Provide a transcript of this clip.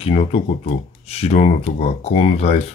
木のとこと白のとこが混在す。